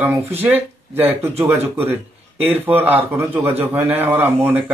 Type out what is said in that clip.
অফিসে যা একটু যোগাযোগ করেন। এরপর আর কোনো যোগাযোগ হয় নাই। আমার আম্মু অনেক।